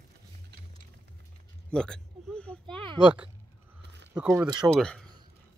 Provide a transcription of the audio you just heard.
Look. Look. Look over the shoulder.